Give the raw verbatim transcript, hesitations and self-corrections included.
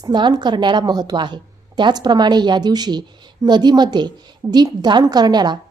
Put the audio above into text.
स्नान करण्याला महत्त्व आहे. त्याचप्रमाणे या दिवशी नदीमध्ये दीपदान करण्याला.